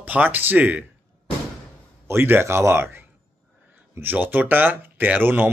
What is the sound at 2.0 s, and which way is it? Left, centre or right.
Speech, right.